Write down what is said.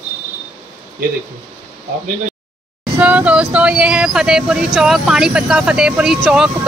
ये देखिए आपने ना। तो दोस्तों ये है फतेहपुरी चौक, पानीपत का फतेहपुरी चौक।